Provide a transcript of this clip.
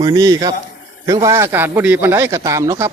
มื้อนี้ครับ ถึงว่าอากาศบ่ดีปานใดก็ตามเนาะครับ